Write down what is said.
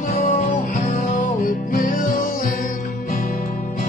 Know how it will end.